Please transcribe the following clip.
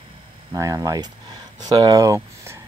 Nigh on Life. So.